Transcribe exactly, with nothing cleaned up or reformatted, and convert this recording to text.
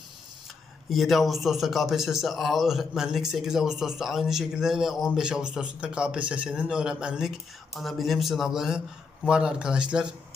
yedi Ağustos'ta K P S S A öğretmenlik, sekiz Ağustos'ta aynı şekilde ve on beş Ağustos'ta da K P S S'nin öğretmenlik anabilim sınavları var arkadaşlar.